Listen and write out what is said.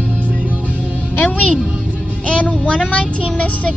And one of my team missed a